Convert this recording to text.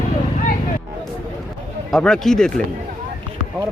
আপনারা কি দেখলেন? আমরা।